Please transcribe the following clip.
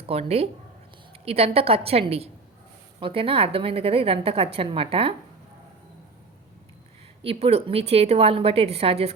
చేసుకోండి. ఇదంతా ఖర్చు అండి. ఓకేనా, అర్థమైంది కదా? ఇదంతా ఖర్చు అనమాట. ఇప్పుడు మీ చేతి వాళ్ళని బట్టి ఇటు స్టార్ట్.